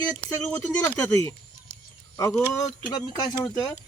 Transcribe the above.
सगळं ओतून द्यायला लागतात हे. अगं तुला मी काय सांगतो?